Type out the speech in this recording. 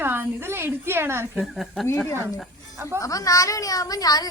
ഇതെല്ലാം എഡിറ്റ് ചെയ്യണം എനിക്ക് വീഡിയോ ആണ്. അപ്പൊ 4 മണിയാകുമ്പോ ഞാൻ.